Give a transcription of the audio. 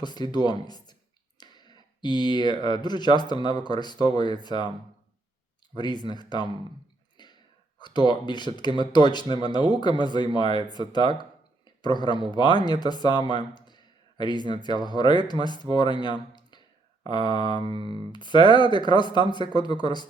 Послідовність. І дуже часто вона використовується в різних там, хто більше такими точними науками займається, так? Програмування те саме, різні ці алгоритми створення. Це якраз там цей код використовується.